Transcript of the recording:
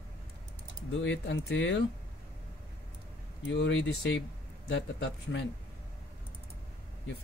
Do it until you already saved that attachment. You